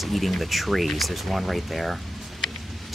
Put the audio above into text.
Eating the trees. There's one right there.